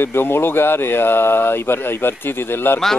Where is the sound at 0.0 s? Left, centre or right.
Left.